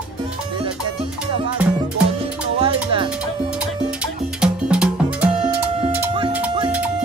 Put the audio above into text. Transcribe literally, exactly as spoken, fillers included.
Mira qué niña más bonito baila.